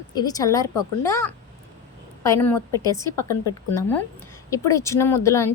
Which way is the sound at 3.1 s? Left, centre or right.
Right.